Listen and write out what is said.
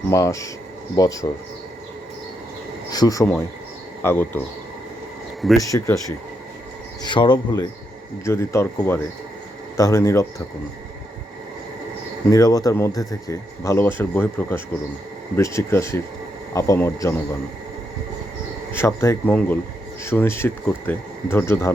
মাস, বছর। সুসময় আগত। বৃশ্চিক রাশি, সরব হলে যদি তর্ক বাড়ে তাহলে নীরব থাকুন। নীরবতার মধ্যে থেকে ভালোবাসার বহিঃপ্রকাশ করুন। বৃশ্চিক রাশির আপামর জনগণ, সাপ্তাহিক মঙ্গল সুনিশ্চিত করতে ধৈর্য ধারণ।